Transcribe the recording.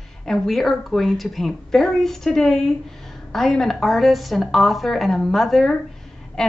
And we are going to paint berries today. I am an artist, an author, and a mother. And